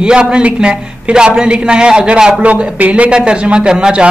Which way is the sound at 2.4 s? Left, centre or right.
Right.